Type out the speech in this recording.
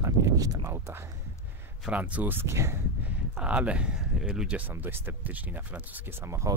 Tam jakieś tam auta francuskie, ale ludzie są dość sceptyczni na francuskie samochody.